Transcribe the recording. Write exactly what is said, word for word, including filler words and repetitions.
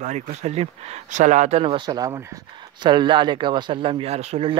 बारिक वसल्लम सलातन व सलामन सल्लल्लाहु अलैहि वसल्लम या रसूलुल्लाह।